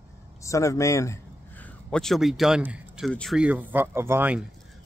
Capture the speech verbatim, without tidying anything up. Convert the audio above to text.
Son of man, what shall be done to the tree of a vine?